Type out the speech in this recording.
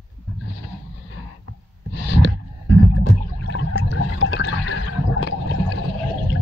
(no speech)